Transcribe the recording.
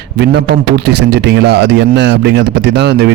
விண்ணப்பம் பூர்த்தி செஞ்சிட்டீங்களா? அது என்ன அப்படிங்கிறத பற்றி தான் இந்த.